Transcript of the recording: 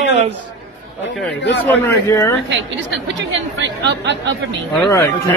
Okay, this one right here. Okay, you're just gonna put your hand right up over me. All right.